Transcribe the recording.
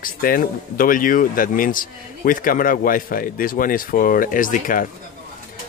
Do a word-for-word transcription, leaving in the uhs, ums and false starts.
X ten W, that means with camera Wi-Fi. This one is for S D card.